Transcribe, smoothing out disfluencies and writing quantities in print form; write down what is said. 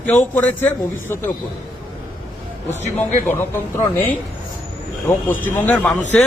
কেউ করেছে, ভবিষ্যতেও করবে। পশ্চিমবঙ্গে গণতন্ত্র নেই এবং পশ্চিমবঙ্গের মানুষের।